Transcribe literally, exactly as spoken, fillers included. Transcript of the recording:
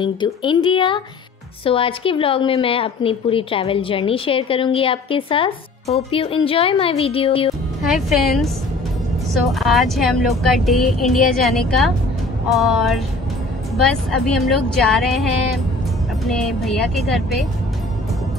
To India. So आज के vlog में मैं अपनी पूरी travel journey share करूंगी आपके साथ। Hope you enjoy my video. Hi friends, so आज है हम लोग का डे इंडिया जाने का और बस अभी हम लोग जा रहे हैं अपने भैया के घर पे।